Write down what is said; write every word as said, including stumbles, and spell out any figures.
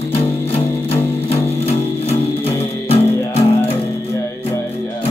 (no speech)